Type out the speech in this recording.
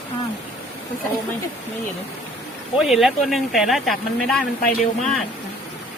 โอ้ไม่เห็น โอ้เห็นแล้วตัวหนึ่งแต่น่าจับมันไม่ได้มันไปเร็วมาก